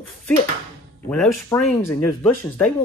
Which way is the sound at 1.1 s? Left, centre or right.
Centre.